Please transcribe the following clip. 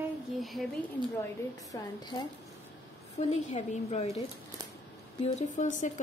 ये heavy embroidered front है, fully heavy embroidered, beautiful से।